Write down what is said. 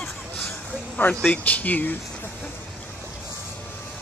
Aren't they cute?